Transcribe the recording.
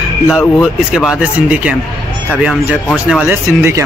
वो इसके बाद है सिंधी कैंप। अभी हम जब पहुंचने वाले हैं सिंधी कैंप।